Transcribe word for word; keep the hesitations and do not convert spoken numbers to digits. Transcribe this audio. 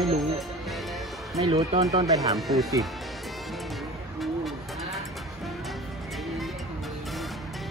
ไม่รู้ ไม่รู้ต้นต้นไปถามครูสิ